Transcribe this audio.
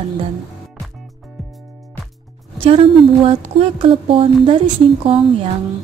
Cara membuat kue klepon dari singkong yang